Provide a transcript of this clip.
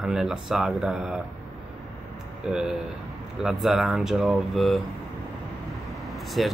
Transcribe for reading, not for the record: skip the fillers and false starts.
Nella Sagra, Lazar Angelov,